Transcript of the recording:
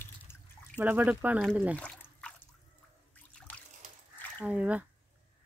വിളവെടുപ്പാണ്, കണ്ടില്ലേ? അയ്യോ.